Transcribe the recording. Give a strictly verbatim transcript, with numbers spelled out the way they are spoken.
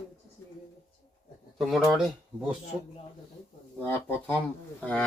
তো মোটামুটি বসছো। আর প্রথম।